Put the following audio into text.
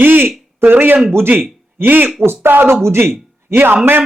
ഈ തെറിയൻ ബുജി, ഈ ഉസ്താദ് ബുജി, ഈ അമ്മയും